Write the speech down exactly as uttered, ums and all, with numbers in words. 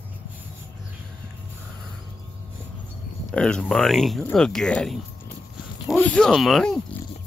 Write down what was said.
There's Money. Look at him. What are you doing, Money?